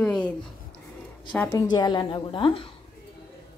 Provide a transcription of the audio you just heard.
Shopping చేయాలన్నా కూడా.